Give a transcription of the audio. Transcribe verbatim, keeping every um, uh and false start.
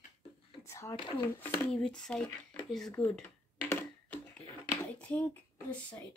It's hard to see which side is good. Okay, I think this side.